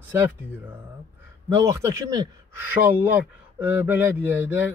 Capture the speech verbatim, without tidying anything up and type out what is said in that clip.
Səhv deyirəm. Nə vaxta kimi Şuşalılar e, belə deyək də.